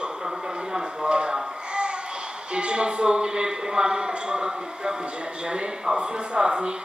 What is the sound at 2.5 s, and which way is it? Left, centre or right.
A man's voice, right.